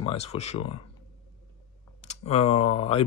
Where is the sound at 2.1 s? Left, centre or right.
Centre.